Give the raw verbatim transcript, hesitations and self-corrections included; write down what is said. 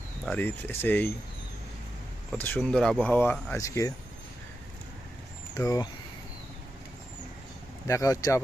বাড়ির এসেই কত সুন্দর আবহাওয়া আজকে। তো দেখা হচ্ছে আবার।